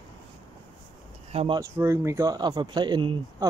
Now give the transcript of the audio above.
How much room we got in